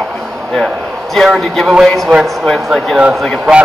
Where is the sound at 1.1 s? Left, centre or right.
Centre.